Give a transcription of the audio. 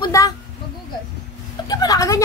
Punta? Magugas. Ba't ka pala kaganyan?